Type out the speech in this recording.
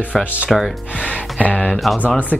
Fresh start, and I was honestly